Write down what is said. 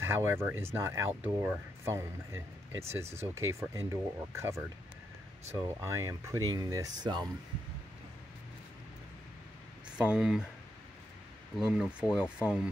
However, is not outdoor foam. It says it's okay for indoor or covered. So I am putting this foam, aluminum foil foam.